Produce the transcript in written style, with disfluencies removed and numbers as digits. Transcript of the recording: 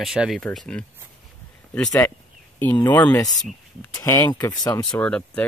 A Chevy person. There's that enormous tank of some sort up there.